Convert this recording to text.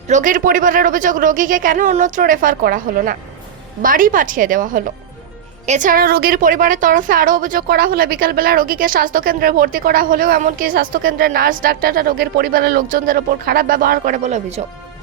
রোগীর পরিবারের অভিযোগ, রোগীকে কেন অন্যত্র রেফার করা হলো না, বাড়ি পাঠিয়ে দেওয়া হলো। এছাড়া রোগীর পরিবারের তরফে আরও অভিযোগ করা হলো, বিকালবেলা রোগীকে স্বাস্থ্যকেন্দ্রে ভর্তি করা হলেও এমনকি স্বাস্থ্যকেন্দ্রের নার্স ডাক্তাররা রোগীর পরিবারের লোকজনদের ওপর খারাপ ব্যবহার করে বলে অভিযোগ।